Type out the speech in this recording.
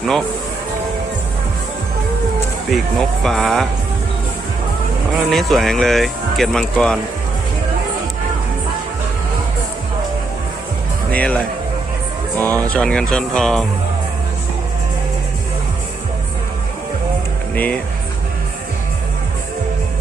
นก ปีกนกฟ้า อ๋ออันนี้สวยจังเลย เกล็ดมังกร นี่อะไร อ๋อช้อนเงินช้อนทอง อันนี้